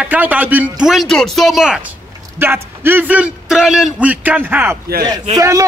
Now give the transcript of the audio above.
Account has been dwindled so much that even training we can't have. Yes. Fellow.